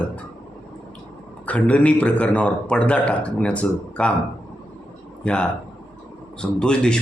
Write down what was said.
खंडणी प्रकरणावर पडदा टाकण्याचं काम या संतोष.